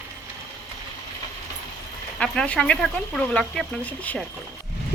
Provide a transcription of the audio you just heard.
আপনারা সঙ্গে থাকুন, পুরো ব্লগটি আপনাদের সাথে শেয়ার করব।